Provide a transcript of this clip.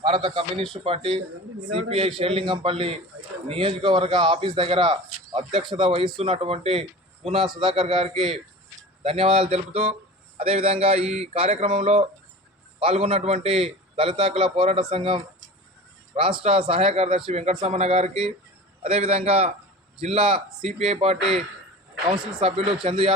భారత communist party CPI Serilingampally నియోజకవర్గ office దగ్గర అధ్యక్షత వహిస్తున్నటువంటి పూనా సుధాకర్ గారికి ధన్యవాదాలు తెలుపుతూ, అదేవిధంగా ఈ కార్యక్రమంలో పాల్గొన్నటువంటి దళిత హక్కుల పోరాట సంఘం రాష్ట్ర సహాయ కార్యదర్శి వెంకటసామన్న గారికి, అదేవిధంగా జిల్లా CPI party council సభ్యులు చందు.